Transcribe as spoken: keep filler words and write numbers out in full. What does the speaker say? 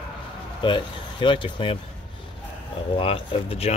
But you like to clamp a lot of the junk.